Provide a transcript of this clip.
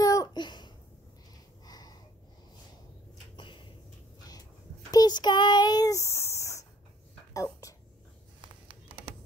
Peace, guys. Out.